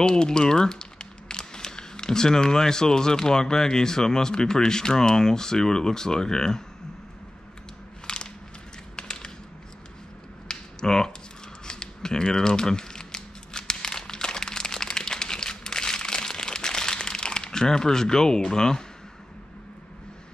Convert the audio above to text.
Gold lure. It's in a nice little Ziploc baggie, so it must be pretty strong. We'll see what it looks like here. Oh, can't get it open. Trapper's Gold, huh?